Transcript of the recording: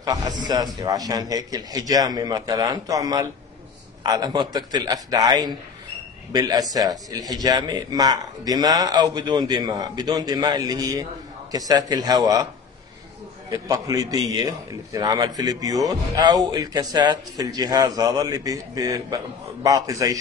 حساسة، وعشان هيك الحجامة مثلا تعمل على منطقة الأخدعين بالأساس. الحجامة مع دماء أو بدون دماء، بدون دماء اللي هي كاسات الهواء التقليدية اللي بتنعمل في البيوت، أو الكاسات في الجهاز هذا اللي بعطي زي.